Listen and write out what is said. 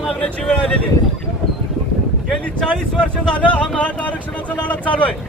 मागण्याची वेळ आलेली आहे. गेली 40 वर्ष झालं हा मराठा आरक्षणाचा लढा चालू आहे.